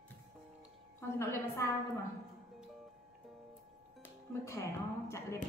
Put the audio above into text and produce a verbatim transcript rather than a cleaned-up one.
เอาสนับเล็บมาสร้างกันมา มือแขนอ๋อจะเล็บ